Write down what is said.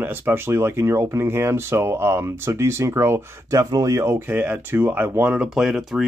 Especially like in your opening hand. So D-Synchro definitely okay at 2. I wanted to play it at 3,